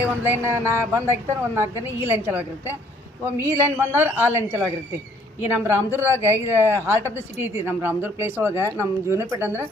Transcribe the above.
ಒಂದು ಲೈನ್ ನಾ ಬಂದ್ ಆಗಿರ್ತಾರೆ, ಒಂದು 4 ದಿನ ಈ ಲೈನ್ ಚಾಲು ಆಗಿರುತ್ತೆ. ಒಮ್ಮೆ ಈ ಲೈನ್ ಬಂದಂದ್ರೆ ಆ ಲೈನ್ ಚಾಲು ಆಗಿರುತ್ತೆ. ಈ ನಮ್ಮ ರಾಮದುರ್ಗದಾಗ ಇದು heart of the city ಐತಿ. ನಮ್ಮ ರಾಮದುರ್ಗ ಪ್ಲೇಸ್ ಒಳಗೆ ನಮ್ಮ ಜೀವನಪೇಟೆ ಅಂದ್ರೆ.